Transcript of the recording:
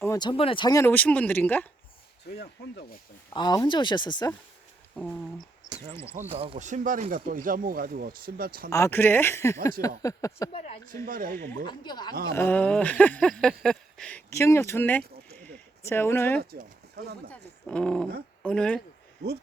전번에 작년에 오신 분들인가? 저 양 혼자 왔다. 아, 혼자 오셨었어? 어. 저 양 혼자 하고 신발인가 또 잊어먹어가지고 신발 찬다. 아, 그래? 맞지요? 신발 아니고. 신발이 아니고 뭐? 안경, 안경. 아, 기억력 좋네. 자, 오늘 찾았죠? 찾았나? 오늘.